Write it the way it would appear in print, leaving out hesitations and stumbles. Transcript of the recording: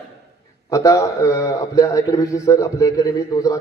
आता आपल्या अकॅडमीचे सर, आपल्या अकॅडमी 2000.